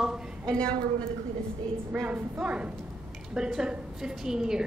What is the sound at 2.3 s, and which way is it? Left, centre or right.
Speech, right.